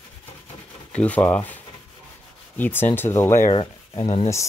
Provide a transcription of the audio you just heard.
Goof off, eats into the layer, and then this